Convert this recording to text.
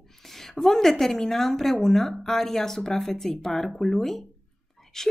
Vom determina împreună aria suprafeței parcului și